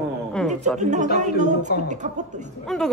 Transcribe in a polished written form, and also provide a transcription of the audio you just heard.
で、ちょっと長いのを作ってカポッとして。うん。